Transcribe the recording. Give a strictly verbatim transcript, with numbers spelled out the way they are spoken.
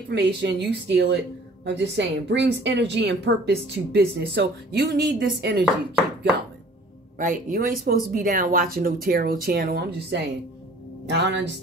Information, you steal it. I'm just saying, brings energy and purpose to business. So you need this energy to keep going, right? You ain't supposed to be down watching no tarot channel. I'm just saying. I don't understand.